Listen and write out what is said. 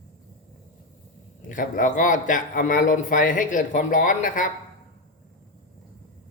นะครับเราก็จะเอามาลนไฟให้เกิดความร้อนนะครับ